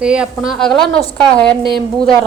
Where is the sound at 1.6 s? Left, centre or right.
Right.